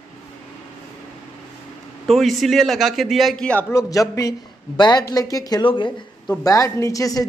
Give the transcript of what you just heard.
तो इसीलिए लगा के दिया है कि आप लोग जब भी बैट लेके खेलोगे तो बैट नीचे से।